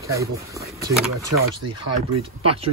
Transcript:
Cable to charge the hybrid battery.